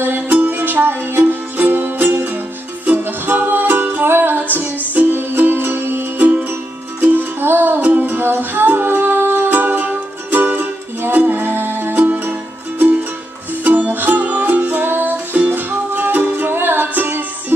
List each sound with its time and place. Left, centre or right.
0.0 s music: right